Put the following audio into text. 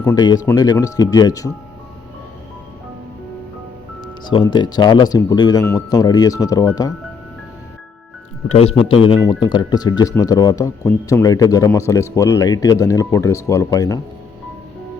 అనుకుంటే వేసుకోండి, లేకుంటే స్కిప్ చేయొచ్చు. సో అంతే, చాలా సింపుల్. ఈ విధంగా మొత్తం రెడీ చేసుకున్న తర్వాత రైస్ మొత్తం ఈ విధంగా మొత్తం కరెక్ట్గా సెట్ చేసుకున్న తర్వాత కొంచెం లైట్గా గరం మసాలా వేసుకోవాలి, లైట్గా ధనియాల పౌడర్ వేసుకోవాలి పైన.